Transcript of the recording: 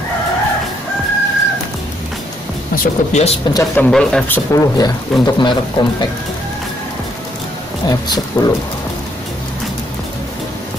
Masuk ke BIOS, pencet tombol F10 ya untuk merek Compaq. F10.